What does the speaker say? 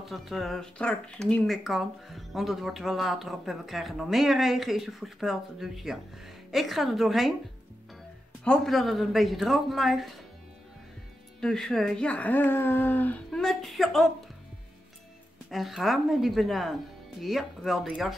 Dat het straks niet meer kan, want het wordt wel later op en we krijgen nog meer regen, is er voorspeld. Dus ja, ik ga er doorheen. Hopen dat het een beetje droog blijft. Dus ja, mutsje op. En ga met die banaan. Ja, wel de jas.